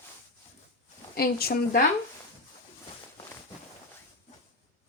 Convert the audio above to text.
H&M.